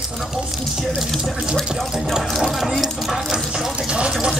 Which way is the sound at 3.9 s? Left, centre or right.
Right.